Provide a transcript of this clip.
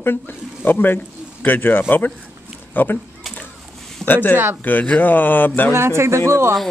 Open. Open big. Good job. Open. Open. That's it. Good job. Good job. Now we're going to take the glue off.